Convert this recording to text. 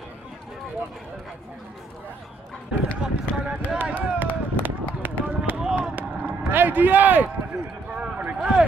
Hey, DA! Hey!